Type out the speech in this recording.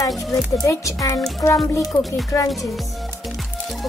With rich and crumbly cookie crunches.